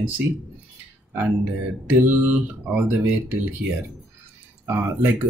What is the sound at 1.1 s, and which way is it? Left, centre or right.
Speech, right.